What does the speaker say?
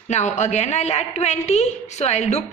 Now again I'll add 20, so I'll do